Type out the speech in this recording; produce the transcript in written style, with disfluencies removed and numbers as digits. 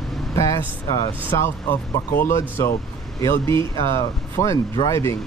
Past south of Bacolod, so it'll be fun driving.